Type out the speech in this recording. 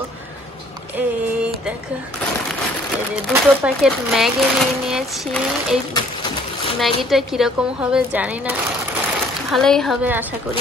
এই দেখো, এই যে দুটো প্যাকেট ম্যাগি নিয়ে নিয়েছি। এই ম্যাগিটা কীরকম হবে জানি না, ভালোই হবে আশা করি।